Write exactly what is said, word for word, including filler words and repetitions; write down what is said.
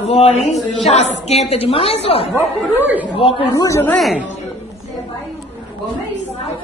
Vó, hein? Chasquenta demais, ó. Vó coruja. Vó coruja, não é?